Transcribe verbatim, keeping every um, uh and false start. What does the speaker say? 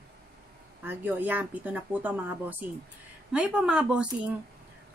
Baguio. Yan, pito na po to mga bossing. Ngayon po mga bossing,